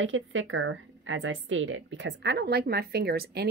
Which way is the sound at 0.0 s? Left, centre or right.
Right.